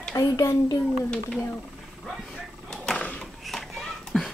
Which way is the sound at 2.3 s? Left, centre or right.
Centre.